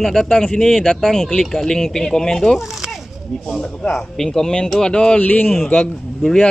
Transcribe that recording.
Nak datang sini, datang klik kat link pin komen tu. Pin komen tu ada link durian.